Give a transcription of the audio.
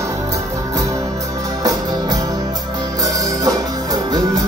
(no speech)